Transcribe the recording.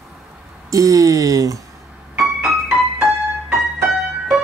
Y.